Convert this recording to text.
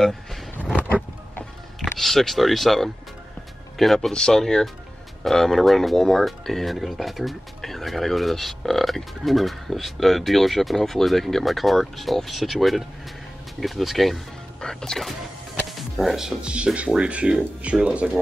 6:37. Getting up with the sun here. I'm gonna run into Walmart and go to the bathroom, and I gotta go to this dealership, and hopefully they can get my car all situated and get to this game. All right, let's go. All right, so it's 6:42. Just realized like